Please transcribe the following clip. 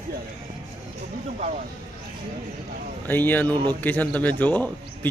અહીંયાનું location તમે જુઓ.